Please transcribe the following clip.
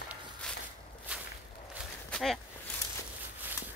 哎呀。